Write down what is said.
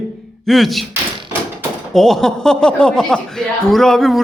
3. Oo. Çıktı ya. Buğra abi.